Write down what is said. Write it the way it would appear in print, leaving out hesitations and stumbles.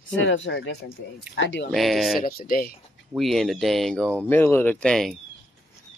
Sit-ups are a different thing. I do 100 sit-ups a day. We in the dang on middle of the thing.